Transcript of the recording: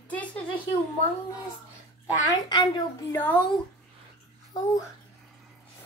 This is a humongous fan and it'll blow. Oh.